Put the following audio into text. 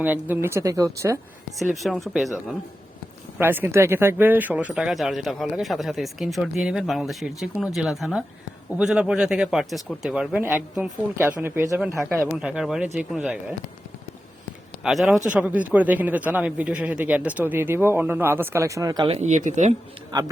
একদম নিচে থেকে হচ্ছে স্লিভসের অংশ পেয়ে যাবেন। প্রাইস কিন্তু একই থাকবে 1600 টাকা। যার যেটা ভালো লাগে সাথে সাথে স্ক্রিনশট দিয়ে নেবেন। বাংলাদেশের যে কোনো জেলা, থানা, উপজেলা পর্যায় থেকে পারচেস করতে পারবেন। একদম ফুল ক্যাশ অনে পেয়ে যাবেন ঢাকা এবং ঢাকার বাইরে যে কোনো জায়গায়। আর যারা হচ্ছে শপে ভিজিট করে দেখে নিতে চান, আমি ভিডিও শেষের দিকে অ্যাড্রেসটাও দিয়ে দিব। অন্যান্য আদার্স কালেকশনের ইয়েটিতে।